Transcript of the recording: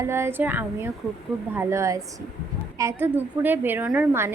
ভালো আছো, আমিও খুব খুব ভালো আছি। এত দুপুরে বেরোনোর মানে